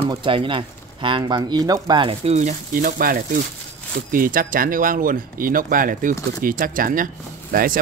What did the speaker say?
Một chày như này, hàng bằng inox 304 nhá, inox 304 cực kỳ chắc chắn cho các bác luôn, inox 304 cực kỳ chắc chắn nhá. Đấy, sẽ.